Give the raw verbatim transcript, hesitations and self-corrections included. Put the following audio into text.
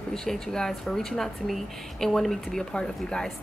Appreciate you guys for reaching out to me and wanting me to be a part of you guys'